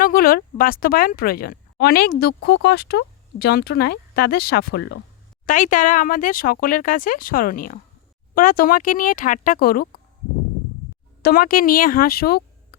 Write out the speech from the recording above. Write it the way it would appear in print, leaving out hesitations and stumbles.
স্বপ্নগুলোর বাস্তবায়ন প্রয়োজন। অনেক দুঃখ কষ্ট যন্ত্রণায় তাদের সাফল্য, তাই তারা আমাদের সকলের কাছে স্মরণীয়। ওরা তোমাকে নিয়ে ঠাট্টা করুক, তোমাকে নিয়ে হাসুক।